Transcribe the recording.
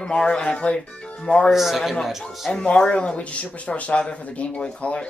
Mario, and I played Mario and Mario and Luigi Superstar Saga for the Game Boy Color.